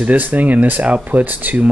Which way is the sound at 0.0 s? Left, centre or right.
Right.